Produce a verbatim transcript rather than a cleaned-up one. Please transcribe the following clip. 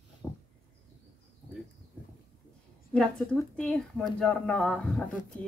Grazie a tutti, buongiorno a tutti.